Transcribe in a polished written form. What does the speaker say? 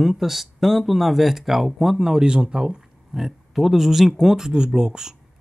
Juntas, tanto na vertical quanto na horizontal, né? Todos os encontros dos blocos.